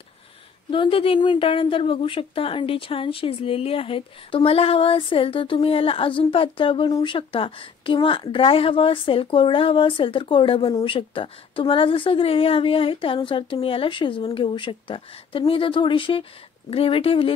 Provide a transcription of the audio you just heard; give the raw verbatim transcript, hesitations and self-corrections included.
दोन ते तीन मिनिटांनंतर बघू शकता अंडी छान शिजलेली आहेत. तुम्हाला हवं असेल तर तुम्ही याला अजून पातळ बनवू शकता किंवा ड्राय हवं असेल, कोरडं हवं असेल तर कोरडं बनवू शकता. तुम्हाला जसं ग्रेव्ही हवी आहे त्यानुसार तुम्ही याला शिजवून घेऊ शकता. तर मी इथं थोडीशी ग्रेव्ही ठेवली.